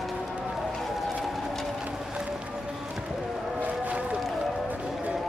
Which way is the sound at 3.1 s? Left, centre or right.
Centre.